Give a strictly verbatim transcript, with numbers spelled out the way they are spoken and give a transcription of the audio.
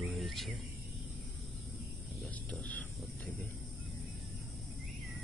হয়েছে গাছটার থেকে।